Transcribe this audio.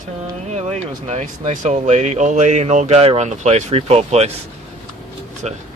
Yeah, lady was nice. Nice old lady. Old lady and old guy run the place. Repo place. It's a